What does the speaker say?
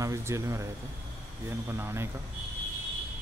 इस जेल में रहे थे। ये उनका नहाने का।